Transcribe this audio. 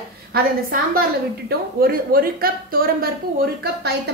அதை அந்த சாம்பார்ல விட்டுட்டோம். ஒரு கப் துவரம்பருப்பு, ஒரு கப்.